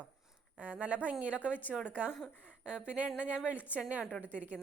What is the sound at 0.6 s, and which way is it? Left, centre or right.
A woman's voice, right.